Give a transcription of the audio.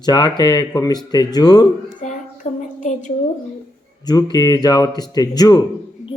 జాకే కొమ్మిస్తే జూ. కొమ్మిస్తే zoo. జూకి జావతిస్తే zoo.